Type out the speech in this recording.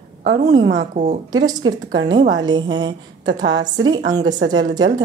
अरुणिमा को तिरस्कृत करने वाले हैं तथा श्री अंग सजल जलधर।